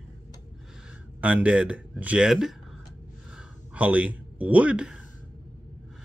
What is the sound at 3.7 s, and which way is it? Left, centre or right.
Speech, centre.